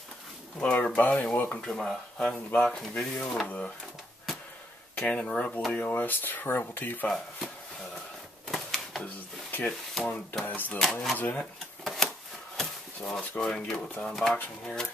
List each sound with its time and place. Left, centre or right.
0.6 s speech: centre
1.6 s speech: centre
4.9 s speech: centre
5.7 s speech: left
8.5 s typewriter: centre
10.0 s speech: centre
10.4 s speech: left
10.8 s speech: centre
11.1 s speech: left
11.8 s typewriter: centre
12.5 s a sound: centre
13.4 s speech: centre